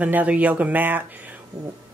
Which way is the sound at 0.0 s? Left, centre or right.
Right.